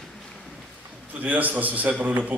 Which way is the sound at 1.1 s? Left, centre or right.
Right.